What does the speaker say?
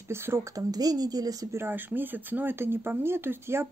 Срок там 2 недели собираешь, месяц, но это не по мне, то есть я